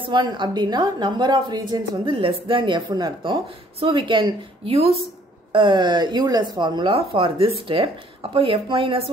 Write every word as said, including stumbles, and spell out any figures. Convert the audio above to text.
One அப்படின்னா number of regions வந்து less than எஃப்னு அர்த்தம். So we can use Euler's formula for this step. அப்போ F minus.